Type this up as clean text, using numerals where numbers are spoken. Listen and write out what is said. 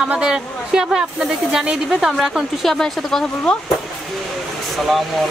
আমাদের শিয়া ভাই আপনাদেরকে জানিয়ে দিবে। তো আমরা এখন একটু শিয়া ভাইয়ের সাথে কথা বলবো। আসসালামু।